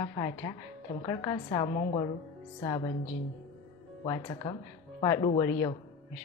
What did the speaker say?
Shafa ta tamkar ka samu mangwaro sabon jini. Watakan faɗuwar yau.